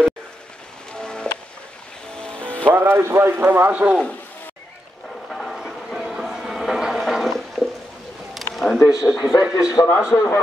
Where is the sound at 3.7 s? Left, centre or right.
Centre.